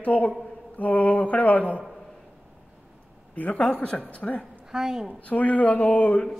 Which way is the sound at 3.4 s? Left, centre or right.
Left.